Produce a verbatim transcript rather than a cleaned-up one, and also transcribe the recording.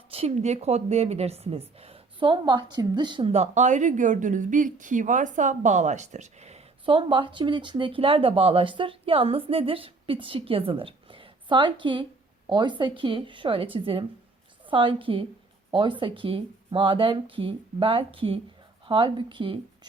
Çim diye kodlayabilirsiniz. Son bahçim dışında ayrı gördüğünüz bir ki varsa bağlaçtır. Son bahçimin içindekiler de bağlaçtır. Yalnız nedir? Bitişik yazılır. Sanki, oysa ki, şöyle çizelim. Sanki, oysa ki, madem ki, belki, halbuki,